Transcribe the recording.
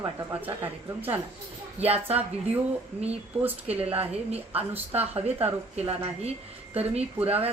वाटपाचा कार्यक्रम झाला. याचा व्हिडिओ मी पोस्ट केलेला आहे. मी नुसता हवेत आरोप केला नाही, तर मी पुराव्या.